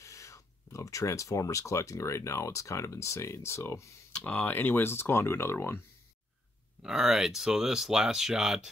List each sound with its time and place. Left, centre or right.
0.0 s speech: left
4.2 s speech: left
6.8 s speech: centre